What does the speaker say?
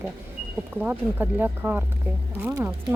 Обкладинка для картки. А, це